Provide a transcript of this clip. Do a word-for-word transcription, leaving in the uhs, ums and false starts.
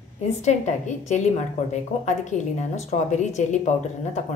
ಇನ್ಸ್ಟೆಂಟಾಗಿ jelly ಮಾಡ್ಕೊಳ್ಬೇಕು. ಅದಕ್ಕೆ ಇಲ್ಲಿ ನಾನು ಸ್ಟ್ರಾಬೆರಿ ಜೆಲ್ಲಿ ಪೌಡರನ್ನು ತಗೊಂಡು.